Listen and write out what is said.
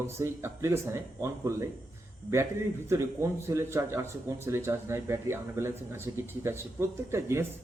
সেই অ্যাপ্লিকেশানে অন করলে ব্যাটারির ভিতরে কোন সেলের চার্জ আছে, কোন সেলের চার্জ নাই, ব্যাটারি আনব্যালেন্সিং আছে কি ঠিক আছে, প্রত্যেকটা জিনিস।